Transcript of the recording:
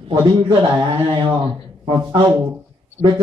哦，恁过来按呢吼，哦，啊有欲。